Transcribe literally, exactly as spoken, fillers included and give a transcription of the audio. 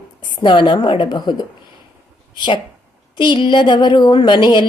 ಸ್ನಾನ ಮಾಡಬಹುದು. ಶಕ್ತಿ ಇಲ್ಲದವರು ಮನೆಯಲ್ಲಿ.